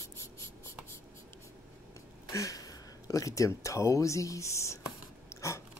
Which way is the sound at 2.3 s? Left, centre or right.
Left.